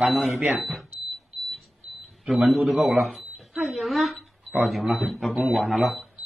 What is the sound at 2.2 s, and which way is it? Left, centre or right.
Speech, centre.